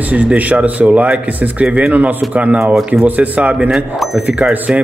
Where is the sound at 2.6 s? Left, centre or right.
Centre.